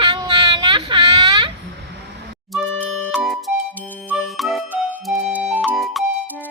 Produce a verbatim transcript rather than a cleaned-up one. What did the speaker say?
พังงานะคะ